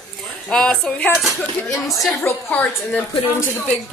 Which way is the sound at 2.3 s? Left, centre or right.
Left.